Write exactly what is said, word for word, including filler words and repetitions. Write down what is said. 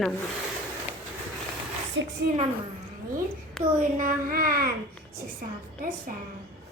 Six in a mind, two in a hand, six after seven.